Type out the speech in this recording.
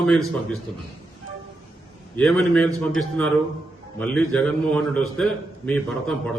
Mails పంపిస్తున్నారు. ఏమని mails పంపిస్తున్నారు? మళ్ళీ జగన్మోహన్ రెడ్డి వస్తే మీ భరతం పడదు.